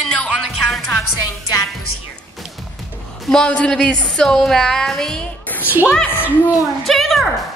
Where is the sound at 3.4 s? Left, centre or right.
Centre.